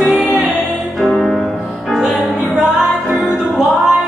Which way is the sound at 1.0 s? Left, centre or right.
Centre.